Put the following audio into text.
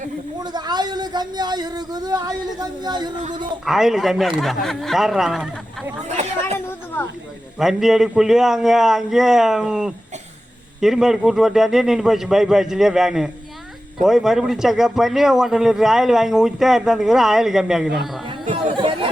உனக்கு ஆயுள் கம்மியா இருக்குது, ஆயுள் கம்மியா இருக்குது. ஆயில் கம்மியாக்குதா? யார்ரா அவன்? வண்டி எடுக்குள்ளேயே அங்கேயே இரும்பேடு கூட்டு வட்டாண்டே நின்று போச்சு. பைபாஸ்லேயே வேனு போய் மறுபடியும் செக்கப் பண்ணி 1.5 லிட்டர் ஆயில் வாங்கி ஊற்றி தான் எடுத்தாந்துக்கிறோம். ஆயில் கம்மியாக்குதுன்றான்.